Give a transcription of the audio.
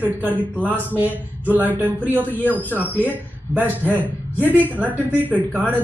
Credit card की तलाश में है जो life time free हो, तो ये ऑप्शन आपके लिए बेस्ट है। ये भी एक life time free credit card है।